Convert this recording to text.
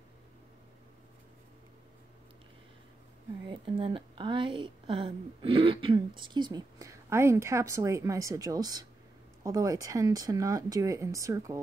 Alright, and then I, excuse me, I encapsulate my sigils, although I tend to not do it in circles.